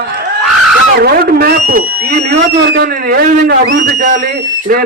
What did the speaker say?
ఒక road map, ఈ నియోజకవర్గాన్ని నేను ఏ విధంగా అభివృద్ధి చేయాలి, నేను.